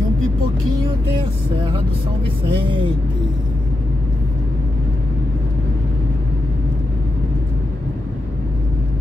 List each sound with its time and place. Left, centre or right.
2.4 s speech: right